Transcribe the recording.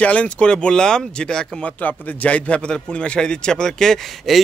Challenge করে বললাম, যেটা একমাত্র আপনাদের জাহিদ ভাই আপনাদের পূর্ণিমা শাড়ি দিচ্ছে আপনাদেরকে। এই।